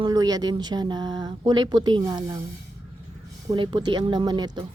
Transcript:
Luya din siya na kulay puti nga lang. Kulay puti ang laman nito.